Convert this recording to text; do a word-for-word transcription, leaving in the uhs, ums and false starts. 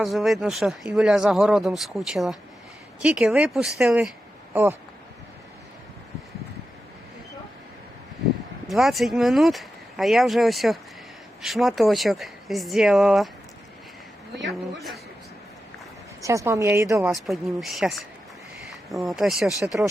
Зразу видно, що Юля за городом скучила. Тільки випустили. О. двадцять минут, а я вже ось о шматочок зробила. Ну, я тоже, собственно. Зараз, мам, я і до вас піднімусь. Зараз. От, ось ще трошки.